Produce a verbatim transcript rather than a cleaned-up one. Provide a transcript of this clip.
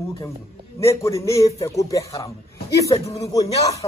Kɛ n kun. Ne ko de ne ye fɛ ko bɛɛ haramu. I fɛ dumuni ko n y'a.